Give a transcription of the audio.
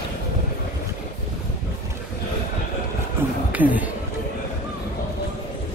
Okay.